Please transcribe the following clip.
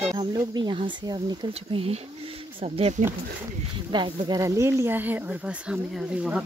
हम लोग भी यहाँ से अब निकल चुके हैं, सबने अपने बैग वगैरह ले लिया है और बस हमें अभी वहाँ।